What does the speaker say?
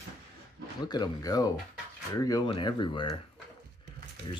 Look at them go. They're going everywhere. There's